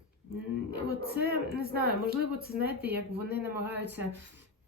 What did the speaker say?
Оце, не знаю, можливо, це, знаєте, як вони намагаються.